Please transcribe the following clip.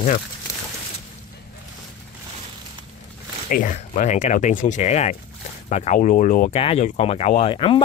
Thấy không? Ây da, mở hàng cái đầu tiên suôn sẻ rồi. Bà cậu lùa lùa cá vô con bà cậu ơi, ấm.